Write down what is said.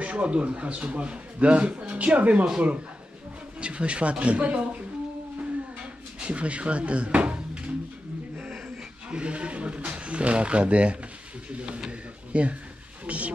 Și o adorm ca să o bag. Da. Ce avem acolo? Ce faci, fată? Ce faci, fată? Săraca de ea. Ia.